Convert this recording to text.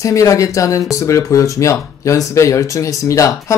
세밀하게 짜는 모습을 보여주며 연습에 열중했습니다.